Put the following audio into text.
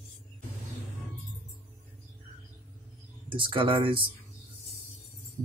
This color is